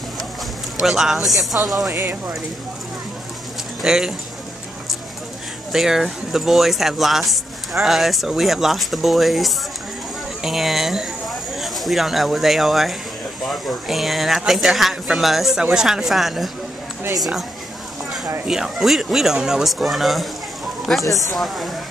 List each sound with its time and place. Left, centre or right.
0.8 s speech: centre
1.9 s speech: right
3.8 s speech: centre
5.7 s speech: centre